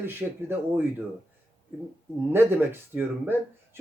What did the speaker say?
Şekli de oydu. Ne demek istiyorum ben?